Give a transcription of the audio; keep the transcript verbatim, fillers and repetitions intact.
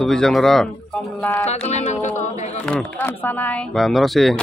Tubijak norok. Komla tam sanai. Ba norok se.